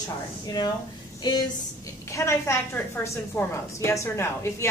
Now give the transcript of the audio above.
Chart, you know, is can I factor it first and foremost? Yes or no? If